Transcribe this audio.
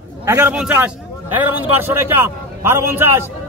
1150, 1150, 1200 টাকা, 1250।